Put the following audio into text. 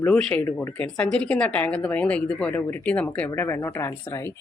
Blue shade കൊടുക്കുകയാണ്. സഞ്ചരിക്കുന്ന tank എന്ന് പറയുന്നത് ഇതുപോലെ ഉരുട്ടി നമുക്ക് എവിടെ വേണോ ട്രാൻസ്ഫറായി.